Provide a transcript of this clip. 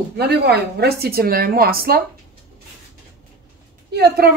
Наливаю растительное масло и отправляю.